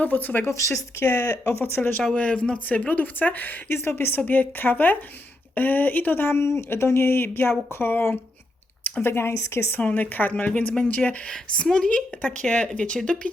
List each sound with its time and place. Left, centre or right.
0.0 s speech: left
0.5 s speech: left
1.0 s speech: left
1.8 s speech: left
2.1 s speech: left
2.6 s speech: left
3.8 s speech: left
6.4 s speech: left
9.8 s speech: left
11.3 s a woman's voice: centre